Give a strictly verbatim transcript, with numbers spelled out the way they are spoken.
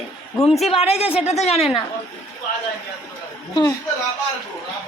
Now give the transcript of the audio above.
ঘুমসি বাড়ে যে সেটা তো জানে না। হুম।